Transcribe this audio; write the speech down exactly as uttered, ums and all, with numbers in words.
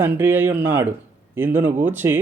తండ్రి అయి ఉన్నాడు. ఇందును గూర్చి.